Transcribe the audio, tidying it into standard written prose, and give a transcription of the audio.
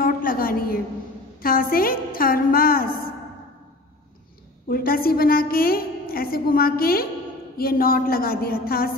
Not लगानी है। थ से थर्मस, उल्टा सी बना के ऐसे घुमा के ये नॉट लगा दिया। था।